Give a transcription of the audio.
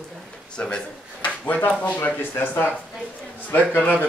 Să vedem. Voi da foc la chestia asta. Sper că nu avem.